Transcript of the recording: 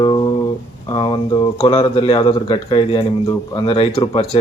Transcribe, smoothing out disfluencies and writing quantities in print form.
ಒಂದು ಕೋಲಾರದಲ್ಲಿ ಯಾವುದಾದ್ರೂ ಘಟಕ ಇದೆಯಾ ನಿಮ್ಮದು? ಅಂದರೆ ರೈತರು ಪರ್ಚೇಸ್.